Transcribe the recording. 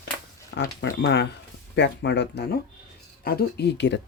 Pack ಮಾಡೋದು ನಾನು. ಅದು ಹೀಗಿರುತ್ತೆ.